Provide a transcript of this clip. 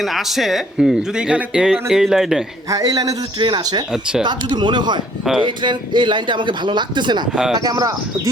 আসে যদি এখানে এই লাইনে, হ্যাঁ, এই লাইনে যদি ট্রেন আসে, তার যদি মনে হয় এই ট্রেন এই লাইনটা আমাকে ভালো লাগতেছে না, তাকে আমরা।